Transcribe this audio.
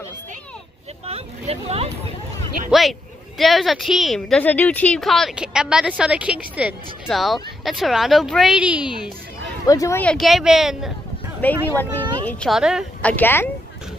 Wait, there's a team. There's a new team called Minnesota Kingston. So, the Toronto Brady's. We're doing a game in maybe when we meet each other again.